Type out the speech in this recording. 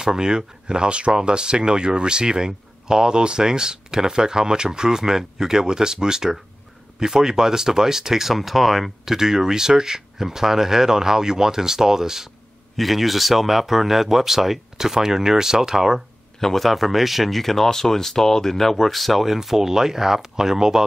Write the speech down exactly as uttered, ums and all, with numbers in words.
From you and how strong that signal you're receiving. All those things can affect how much improvement you get with this booster. Before you buy this device, take some time to do your research and plan ahead on how you want to install this. You can use the Cell Mapper Net website to find your nearest cell tower. And with that information, you can also install the Network Cell Info Lite app on your mobile.